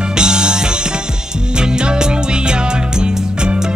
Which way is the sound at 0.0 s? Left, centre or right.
Right.